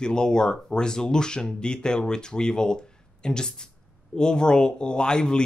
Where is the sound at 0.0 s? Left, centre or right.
Centre.